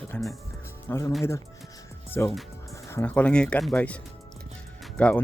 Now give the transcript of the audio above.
Tanan. Mao mga idol. So, ang ako lang yung advice, kaon.